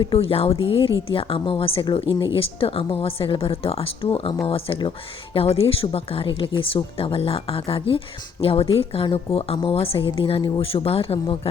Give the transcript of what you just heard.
ಬಿಟ್ಟು ಯಾವುದೇ ರೀತಿಯ ಅಮಾವಾಸ್ಯೆಗಳು, ಇನ್ನು ಎಷ್ಟು ಅಮಾವಾಸ್ಯೆಗಳು ಬರುತ್ತೋ ಅಷ್ಟು ಅಮಾವಾಸ್ಯೆಗಳು ಯಾವುದೇ ಶುಭ ಕಾರ್ಯಗಳಿಗೆ ಸೂಕ್ತವಲ್ಲ. ಹಾಗಾಗಿ ಯಾವುದೇ ಕಾರಣಕ್ಕೂ ಅಮಾವಾಸ್ಯೆಯ ದಿನ ನೀವು ಶುಭಾರಂಭ.